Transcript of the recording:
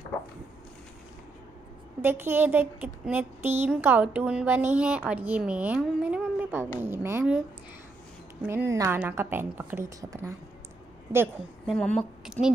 देखिए इधर कितने 3 कार्टून बने हैं और ये मैं हूँ, मेरे मम्मी पापा, ये मैं हूँ। मैंने नाना का पेन पकड़ी थी अपना। देखो मैं मम्मा कितनी।